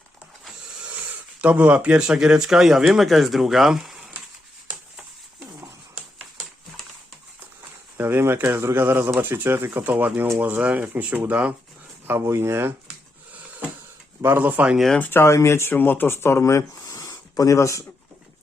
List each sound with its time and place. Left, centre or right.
0.8 s speech: right
7.9 s speech: right
12.0 s speech: right
13.3 s a sound: right
14.3 s speech: right
15.1 s speech: left
15.7 s speech: left
16.8 s a sound: left